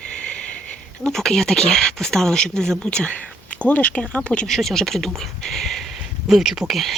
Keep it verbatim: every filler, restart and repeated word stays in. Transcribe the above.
Ну, поки я такі поставила, щоб не забутися, колишки, а потім щось я вже придумаю. Вивчу поки.